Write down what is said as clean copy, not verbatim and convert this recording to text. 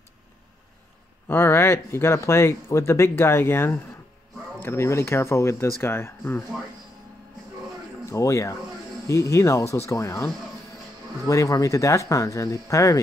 Alright, you gotta play with the big guy again. Gotta be really careful with this guy. Oh yeah. He knows what's going on. He's waiting for me to dash punch and he parried me.